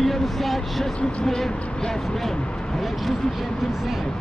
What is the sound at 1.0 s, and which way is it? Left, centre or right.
Speech, left.